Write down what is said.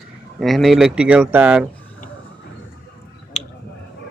এখানে ইলেকট্রিক্যাল তার।